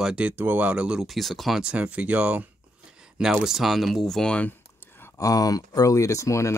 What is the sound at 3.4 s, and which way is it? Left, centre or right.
Speech, centre.